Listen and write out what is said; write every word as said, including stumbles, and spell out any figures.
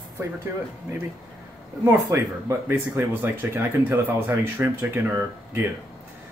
Flavor to it, maybe? More flavor, but basically it was like chicken. I couldn't tell if I was having shrimp, chicken, or gator.